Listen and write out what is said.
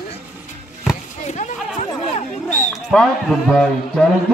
Point by challenge.